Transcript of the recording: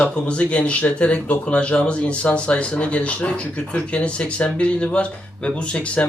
Çapımızı genişleterek dokunacağımız insan sayısını geliştirerek, çünkü Türkiye'nin 81 ili var ve bu 81